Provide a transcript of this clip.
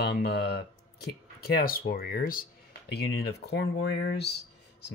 Chaos Warriors, a unit of Khorne Warriors, some